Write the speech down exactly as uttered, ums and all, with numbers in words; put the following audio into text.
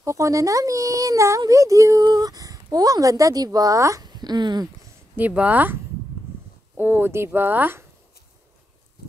Kukunan namin ng video. Oh, ang ganda, di ba? Mm, di ba? Oh, di ba?